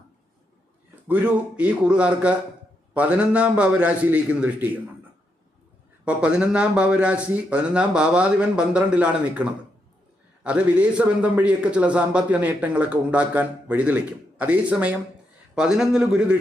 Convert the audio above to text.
ഗുരു ഈ കൂറുകാർക്ക് 11-ാം ഭാവരാശിയിലേക്കും ദൃഷ്ടി ചെയ്യുന്നുണ്ട്. അപ്പോൾ 11-ാം ഭാവരാശി, 11-ാം ഭാവാധിപൻ 12-ലാണ് നിൽക്കുന്നത്. അത് വിദേശ ബന്ധം വഴിയൊക്കെ ചില സാമ്പത്തിക നേട്ടങ്ങളൊക്കെ ഉണ്ടാക്കാൻ വഴിതെളിക്കും. അതേസമയം 11-ൽ ഗുരു.